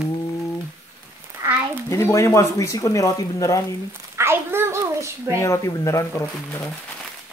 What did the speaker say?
Ini bukannya mau squishy kok, ini roti beneran ini. iBloom English bread. Ini roti beneran kok, roti beneran.